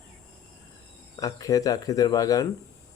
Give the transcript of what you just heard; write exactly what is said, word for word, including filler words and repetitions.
আখক্ষেত, আখক্ষেতের বাগান।